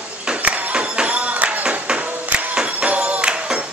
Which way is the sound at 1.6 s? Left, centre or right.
Right.